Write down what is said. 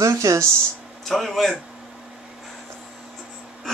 Lucas. Tell me when.